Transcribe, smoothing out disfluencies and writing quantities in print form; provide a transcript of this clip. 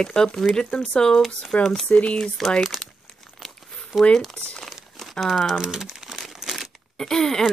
Uprooted themselves from cities like Flint and